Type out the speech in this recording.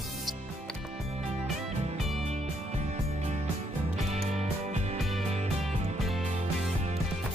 (no speech)